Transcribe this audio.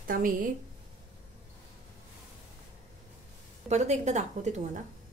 आता मी परत एकदा दाखवते तुम्हाला.